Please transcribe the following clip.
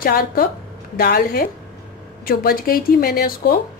4 cup दाल है जो बच गई थी, मैंने उसको